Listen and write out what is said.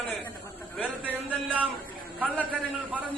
വെറുതെ എന്തെല്ലാം കള്ളത്തരങ്ങൾ പറഞ്ഞു.